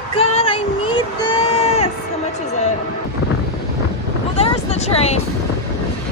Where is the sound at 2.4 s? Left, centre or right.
Centre.